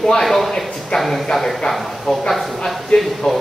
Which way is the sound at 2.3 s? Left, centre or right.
Centre.